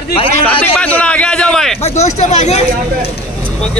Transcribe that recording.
कार्तिक भाई थोड़ा आगे आ जाओ भाई। भाई दो स्टेप आगे।